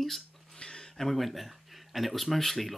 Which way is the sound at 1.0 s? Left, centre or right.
Centre.